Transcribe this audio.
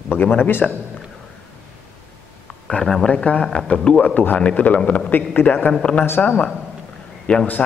Bagaimana bisa? Karena mereka atau dua Tuhan itu dalam tanda petik tidak akan pernah sama. Yang